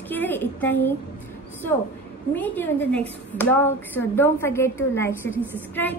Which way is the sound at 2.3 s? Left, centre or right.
Centre.